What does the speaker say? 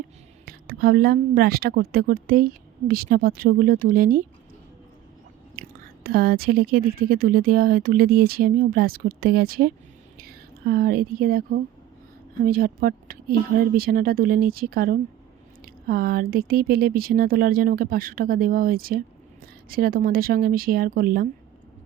তো ভাবলাম ব্রাশটা করতে করতেই বিছনাপত্রগুলো তুলে নিই। তা ছেলেকে এদিক থেকে তুলে দেওয়া হয়, তুলে দিয়েছি আমি, ও ব্রাশ করতে গেছে। আর এদিকে দেখো আমি ঝটপট এই ঘরের বিছানাটা তুলে নিচ্ছি, কারণ আর দেখতেই পেলে বিছানা তোলার জন্য আমাকে 500 টাকা দেওয়া হয়েছে, সেটা তোমাদের সঙ্গে আমি শেয়ার করলাম।